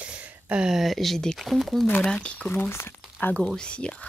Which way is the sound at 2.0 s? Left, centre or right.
Centre.